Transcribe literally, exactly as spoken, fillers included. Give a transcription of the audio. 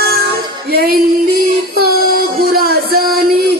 ये हिंदी हो खुरासानी।